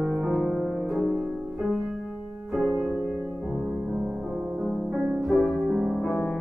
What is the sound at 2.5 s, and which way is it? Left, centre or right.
Music, centre.